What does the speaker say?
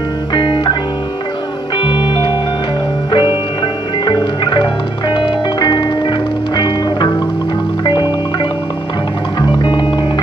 (no speech)